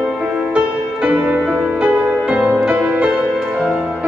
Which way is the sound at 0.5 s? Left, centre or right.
Centre.